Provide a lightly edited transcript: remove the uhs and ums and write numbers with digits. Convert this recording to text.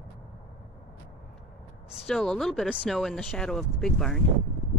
Still a little bit of snow in the shadow of the big barn.